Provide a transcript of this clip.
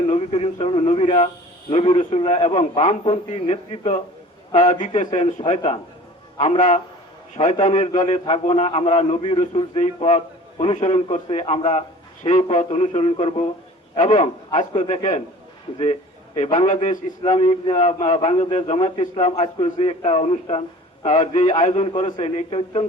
নবী করিম নবীরা, নবী রসুলরা এবং বামপন্থী নেতৃত্ব দিতেছেন শয়তান। আমরা শয়তানের দলে থাকবো না। আমরা নবী রসুল যেই পথ অনুসরণ করছে আমরা সেই পথ অনুসরণ করব। এবং আজকে দেখেন যে এই বাংলাদেশ জামায়াত ইসলাম আজকে যে একটা অনুষ্ঠান যে আয়োজন করেছেন, এটা অত্যন্ত।